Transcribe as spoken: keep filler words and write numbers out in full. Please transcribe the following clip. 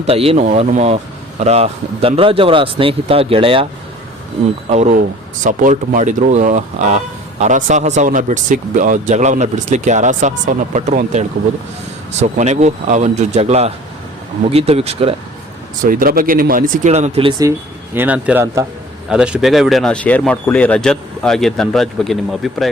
ಅಂತ ಏನು ಹನುಮ ರ ಧನರಾಜ್ ಅವರ ಸ್ನೇಹಿತ ಗೆಳೆಯ ಮ್, ಅವರು ಸಪೋರ್ಟ್ ಮಾಡಿದರು. ಆ ಹರಸಾಹಸವನ್ನು ಬಿಡಿಸಿ, ಜಗಳವನ್ನು ಬಿಡಿಸ್ಲಿಕ್ಕೆ ಹರಸಾಹಸವನ್ನು ಪಟ್ಟರು ಅಂತ ಹೇಳ್ಕೊಬೋದು. ಸೊ ಕೊನೆಗೂ ಆ ಒಂದು ಜಗಳ ಮುಗೀತು ವೀಕ್ಷಕರೇ. ಸೊ ಇದರ ಬಗ್ಗೆ ನಿಮ್ಮ ಅನಿಸಿಕೆಗಳನ್ನು ತಿಳಿಸಿ, ಏನಂತೀರಾ ಅಂತ. ಆದಷ್ಟು ಬೇಗ ವಿಡಿಯೋನ ಶೇರ್ ಮಾಡ್ಕೊಳ್ಳಿ. ರಜತ್ ಹಾಗೆ ಧನರಾಜ್ ಬಗ್ಗೆ ನಿಮ್ಮ ಅಭಿಪ್ರಾಯ.